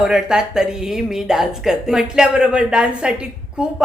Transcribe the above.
ओरडतात तरीही मी डान्स करते. म्हटल्याबरोबर डान्ससाठी खूप.